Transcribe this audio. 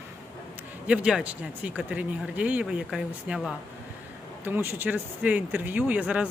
Я вдячна цій Катерині Гордієвій, яка його зняла, тому що через це інтерв'ю я зараз.